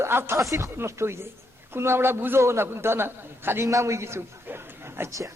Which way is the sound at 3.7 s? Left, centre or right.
Right.